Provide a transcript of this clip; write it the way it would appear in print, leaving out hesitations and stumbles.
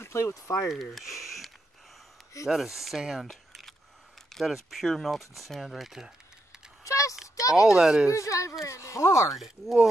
Play with fire here. That is sand. That is pure melted sand right there. Just all that is. Hard. Whoa.